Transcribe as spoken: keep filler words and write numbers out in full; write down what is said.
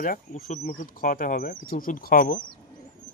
যাক, ওষুধ মুষুধ খাওয়াতে হবে, কিছু ওষুধ খাওয়াবো।